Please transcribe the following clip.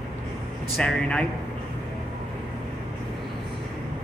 It's Saturday night.